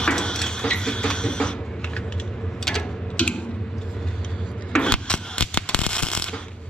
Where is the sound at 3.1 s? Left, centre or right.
Left.